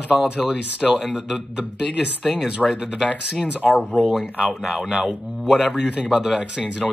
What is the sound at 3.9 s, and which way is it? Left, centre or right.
Speech, centre.